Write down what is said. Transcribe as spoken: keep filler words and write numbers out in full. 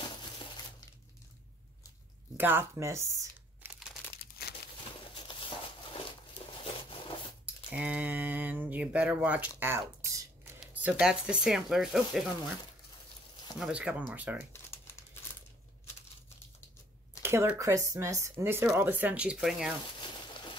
Gothmas. And You Better Watch Out. So that's the samplers. Oh, there's one more. Oh, there's a couple more, sorry. Killer Christmas. And these are all the scents she's putting out.